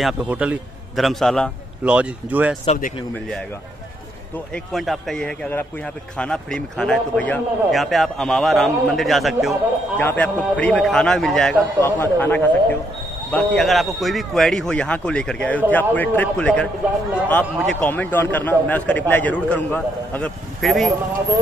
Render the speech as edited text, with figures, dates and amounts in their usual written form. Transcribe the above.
यहाँ पे होटल, धर्मशाला, लॉज जो है सब देखने को मिल जाएगा। तो एक पॉइंट आपका ये है कि अगर आपको यहाँ पे खाना फ्री में खाना है तो भैया यहाँ पे आप अमावा राम मंदिर जा सकते हो, जहाँ पे आपको फ्री में खाना मिल जाएगा, तो आप वहाँ खाना खा सकते हो। बाकी अगर आपको कोई भी क्वेरी हो यहाँ को लेकर के, अयोध्या पूरे ट्रिप को लेकर, तो आप मुझे कमेंट डाउन करना, मैं उसका रिप्लाई ज़रूर करूँगा। अगर फिर भी।